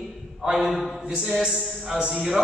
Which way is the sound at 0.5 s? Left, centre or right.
Centre.